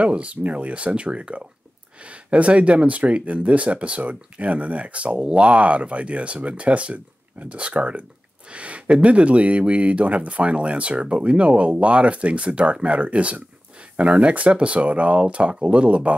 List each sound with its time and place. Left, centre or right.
0.0 s speech: right